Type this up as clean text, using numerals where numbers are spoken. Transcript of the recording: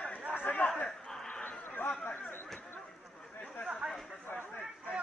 Вот так.